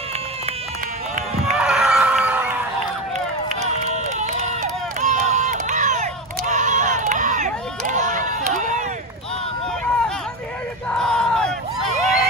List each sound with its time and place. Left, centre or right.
1.6 s chicken: centre
3.8 s run: right
5.0 s a sound: right
10.9 s crowd: centre